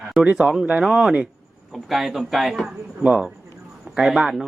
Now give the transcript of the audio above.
ดูที่สองอะไรเนาะนี่ ต้มไก่ต้มไก่ บอกไก่บ้านเนาะ